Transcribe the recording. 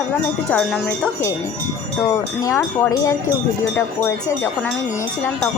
ভাবলাম একটু চরণামৃত খেয়ে নিই। তো নেওয়ার পরেই আর কি ও ভিডিওটা করেছে। যখন আমি নিয়েছিলাম তখন।